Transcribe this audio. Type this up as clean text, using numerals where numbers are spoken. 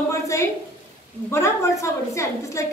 Number चाहिँ बराबर छ भने चाहिँ हामी त्यसलाई।